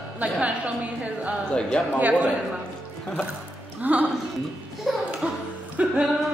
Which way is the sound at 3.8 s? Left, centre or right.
Right.